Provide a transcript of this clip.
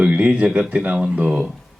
ಇಡೀ ಜಗತ್ತಿನ ಒಂದು.